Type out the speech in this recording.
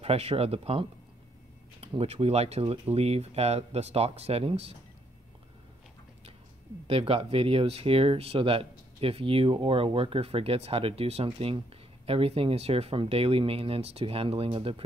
Pressure of the pump, which we like to leave at the stock settings. They've got videos here so that if you or a worker forgets how to do something, everything is here from daily maintenance to handling of the